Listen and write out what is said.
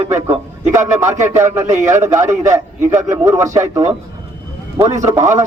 ಬೇಕು. ಈಗಾಗಲೇ market yard ನಲ್ಲಿ ಎರಡು ಗಾಡಿ ಇದೆ. ಈಗಾಗಲೇ 3 ವರ್ಷ ಆಯ್ತು. ಪೊಲೀಸರು ಬಹಳ.